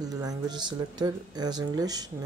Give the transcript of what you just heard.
The language is selected as English.